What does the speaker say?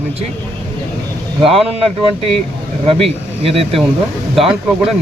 నుంచి రానున్నటువంటి రబీ ఏదైతే ఉందో దాంట్లో కూడా.